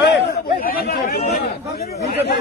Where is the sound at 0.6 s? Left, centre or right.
Left.